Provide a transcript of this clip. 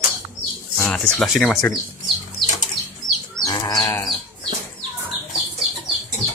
Nah, di sebelah sini Mas Joni. Nah.